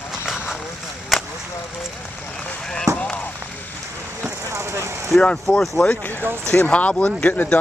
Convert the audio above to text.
Here on Fourth Lake, Team Hoblyn getting it done.